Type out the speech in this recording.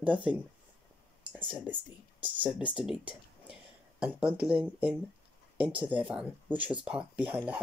Nothing, said Mr. Neate, and bundling him into their van, which was parked behind the house.